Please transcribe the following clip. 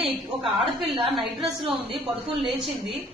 ఒక ఆడపిల్ల night dress లో ఉంది, పడుకుని లేచింది.